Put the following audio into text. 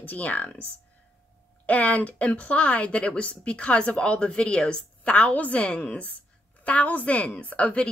DMs and implied that it was because of all the videos, thousands, thousands of videos.